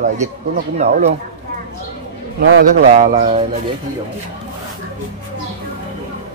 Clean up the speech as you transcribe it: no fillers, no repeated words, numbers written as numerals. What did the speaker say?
Là giật của nó cũng nổ luôn. Nó rất là dễ sử dụng.